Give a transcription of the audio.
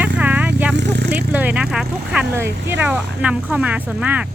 นะคะย้ำทุกคลิปเลยนะคะ ทุกคันเลยที่เรานำเข้ามาส่วนมาก